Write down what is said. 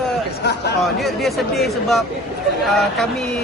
Oh, dia sedih sebab kami.